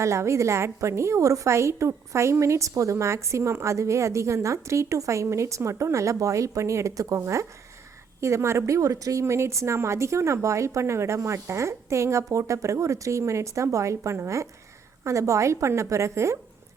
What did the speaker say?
மசாலாவை இதில் ஆட் பண்ணி ஒரு 5 to 5 minutes போதும் மேக்ஸிமம், அதுவே அதிகம்தான். 3 to 5 minutes மட்டும் நல்லா பாயில் பண்ணி எடுத்துக்கோங்க. இதை மறுபடியும் ஒரு 3 மினிட்ஸ், நான் அதிகம் பாயில் பண்ண விட மாட்டேன். தேங்காய் போட்ட பிறகு ஒரு 3 மினிட்ஸ் தான் பாயில் பண்ணுவேன். அந்த பாயில் பண்ண பிறகு